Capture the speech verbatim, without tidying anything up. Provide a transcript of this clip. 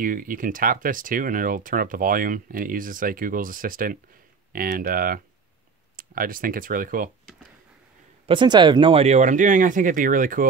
You, you can tap this too, and it'll turn up the volume, and it uses like Google's Assistant, and uh, I just think it's really cool. But since I have no idea what I'm doing, I think it'd be really cool.